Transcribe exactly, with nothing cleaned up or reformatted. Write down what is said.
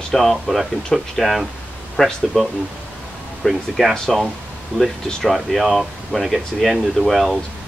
Start, but I can touch down, press the button, brings the gas on, lift to strike the arc. When I get to the end of the weld,